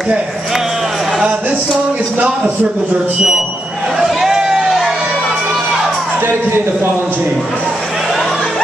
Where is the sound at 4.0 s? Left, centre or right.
Centre.